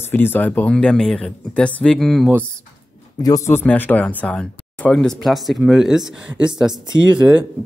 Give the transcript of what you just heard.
Für die Säuberung der Meere. Deswegen muss Justus mehr Steuern zahlen. Folgen des Plastikmüll ist, dass Tiere.